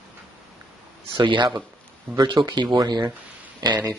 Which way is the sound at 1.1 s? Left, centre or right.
Right.